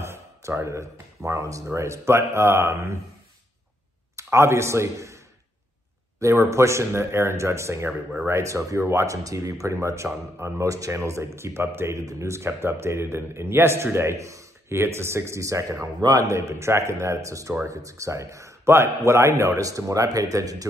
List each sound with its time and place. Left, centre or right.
0.0 s speech: right
4.2 s a man's voice: right
12.0 s a man's voice: right